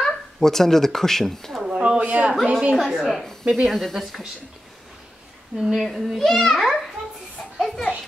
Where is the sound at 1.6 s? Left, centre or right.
Right.